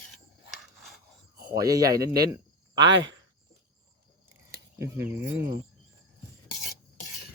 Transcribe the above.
ขอใหญ่ๆ เน้นๆ ไป อือหือ